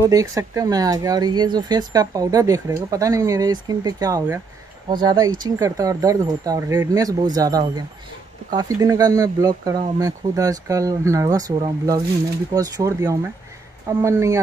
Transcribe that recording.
तो देख सकते हो मैं आ गया। और ये जो फेस पे आप पाउडर देख रहे हो, पता नहीं मेरे स्किन पे क्या हो गया, बहुत ज़्यादा इचिंग करता है और दर्द होता है और रेडनेस बहुत ज़्यादा हो गया। तो काफ़ी दिनों के बाद मैं ब्लॉग कर रहा हूँ। मैं खुद आजकल नर्वस हो रहा हूँ ब्लॉगिंग में, because छोड़ दिया हूँ मैं, अब मन नहीं।